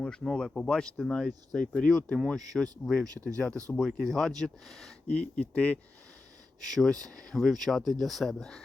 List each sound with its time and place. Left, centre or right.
0.0 s speech: centre
3.8 s speech: centre
5.0 s speech: centre
6.6 s speech: centre